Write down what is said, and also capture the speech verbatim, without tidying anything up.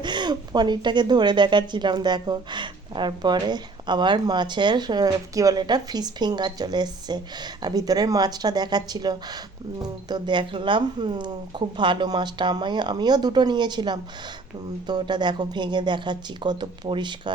পনিরটাকে ধরে দেখাচ্ছিলাম দেখো। তারপরে আবার মাছের কী বলে এটা, ফিশ ফিঙ্গার চলে এসছে, আর ভিতরের মাছটা দেখাচ্ছিল। তো দেখলাম খুব ভালো মাছটা, আমি আমিও দুটো নিয়েছিলাম। তো ওটা দেখো ভেঙে দেখাচ্ছি কত পরিষ্কার।